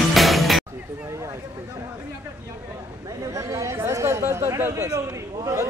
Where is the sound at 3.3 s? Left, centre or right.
Right.